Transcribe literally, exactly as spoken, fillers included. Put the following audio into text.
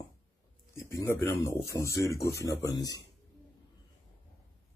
Et puis nga mpena na kofonce likofi na panzi.